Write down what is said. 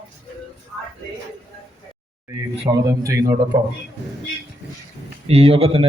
സ്വാഗതം ചെയ്യുന്നതോടൊപ്പം ഈ യോഗത്തിന്.